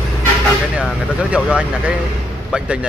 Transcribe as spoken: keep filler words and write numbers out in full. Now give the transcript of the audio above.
Là cái này, người ta giới thiệu cho anh là cái bệnh tình này.